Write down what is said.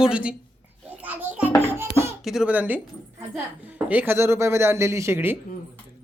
कुठं होती? किती रुपयात आणली? 1000 रुपयामध्ये आणलेली शेगडी.